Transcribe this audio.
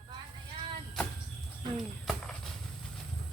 Ay.